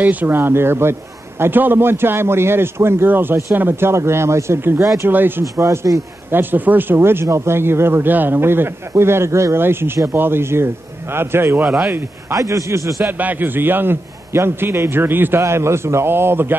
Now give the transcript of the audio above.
Around here, but I told him one time when he had his twin girls, I sent him a telegram. I said, "Congratulations, Frosty. That's the first original thing you've ever done." And we've had a great relationship all these years. I'll tell you what, I just used to sit back as a young teenager at East High and listen to all the guys.